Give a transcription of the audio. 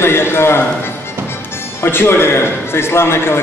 Яка очолює цей славний колектив.